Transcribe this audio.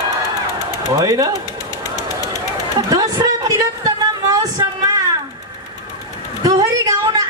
होइन। दोस्रो तिलोत्तमा महोत्सवमा दोहोरी गाउन।